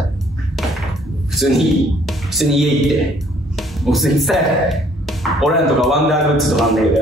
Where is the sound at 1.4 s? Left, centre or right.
Centre.